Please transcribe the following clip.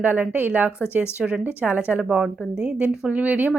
ఉండాలంటే ఇలా ఒకసారి చేసి చూడండి, చాలా చాలా బాగుంటుంది. దీని ఫుల్ వీడియో.